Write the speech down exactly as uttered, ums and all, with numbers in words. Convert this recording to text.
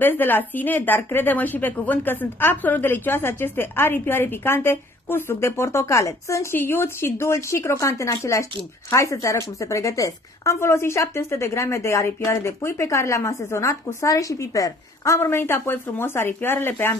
De la sine, dar crede-mă și pe cuvânt că sunt absolut delicioase aceste aripioare picante cu suc de portocale. Sunt și iuți și dulci și crocante în același timp. Hai să-ți arăt cum se pregătesc. Am folosit șapte sute de grame de aripioare de pui pe care le-am asezonat cu sare și piper. Am rumenit apoi frumos aripioarele pe ambele.